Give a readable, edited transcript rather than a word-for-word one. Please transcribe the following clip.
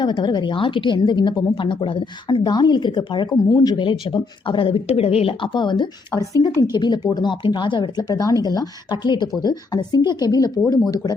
தவிர வேறு யார்கிட்டயும் எந்த விண்ணப்பமும் பண்ணக்கூடாது. ஆனால் தானியேலுக்கு இருக்க பழக்கம் 3 வேளை ஜெபம். அவர் அதை விட்டு விடவே இல்லை. அப்போ வந்து அவர் சிங்கத்தின் கெபியில போடணும் அப்படின்னு ராஜா இடத்துல பிரதானிகள்லாம் கட்டளையிட்ட போது அந்த சிங்க கெபியில போடும்போது கூட